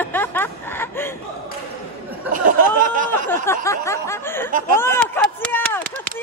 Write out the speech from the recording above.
おー、勝也。